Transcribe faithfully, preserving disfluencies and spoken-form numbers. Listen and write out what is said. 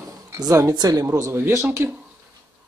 За мицелием розовой вешенки.